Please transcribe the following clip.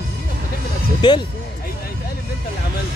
اوتيل. هيتقال ان انت اللي عملت.